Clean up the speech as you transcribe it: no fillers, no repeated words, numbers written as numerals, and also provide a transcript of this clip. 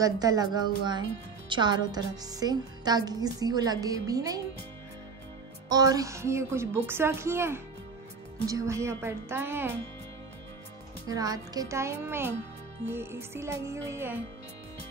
गद्दा लगा हुआ है चारों तरफ से ताकि किसी को लगे भी नहीं। और ये कुछ बुक्स रखी हैं जो भैया पढ़ता है रात के टाइम में। ये एसी लगी हुई है।